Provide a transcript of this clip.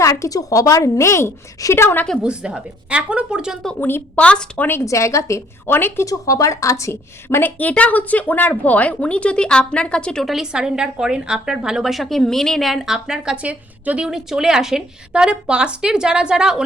আর কিছু হবার নেই, সেটা ওনাকে বুঝতে হবে। এখনও পর্যন্ত উনি পাস্ট অনেক জায়গাতে অনেক কিছু হবার আছে, মানে এটা হচ্ছে ওনার ভয়। উনি যদি আপনার কাছে টোটালি সারেন্ডার করেন, আপনার ভালোবাসাকে মেনে নেন, আপনার কাছে যদি উনি চলে আসেন, তাহলে পাস্টের যারা যারা